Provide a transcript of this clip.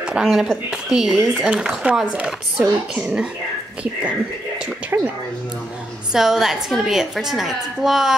But I'm going to put these in the closet so we can keep them to return them. So that's going to be it for tonight's vlog.